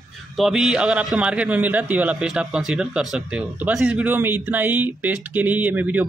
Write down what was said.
तो अभी अगर आपके मार्केट में मिल रहा है तो ये वाला पेस्ट आप कंसीडर कर सकते हो। तो बस इस वीडियो में इतना ही, पेस्ट के लिए ये मैं वीडियो।